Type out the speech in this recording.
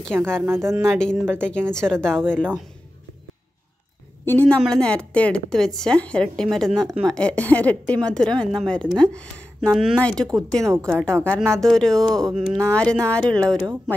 കാരണം അതൊന്ന് അടിയുമ്പോഴത്തേക്ക് അങ്ങ് ചെറുതാവുമല്ലോ. ഇനി നമ്മൾ നേരത്തെ എടുത്തു വെച്ച ഇരട്ടി മധുരം എന്ന മരുന്ന് നന്നായിട്ട് കുത്തി നോക്കുക കേട്ടോ. കാരണം അതൊരു നാര് നാരുള്ള ഒരു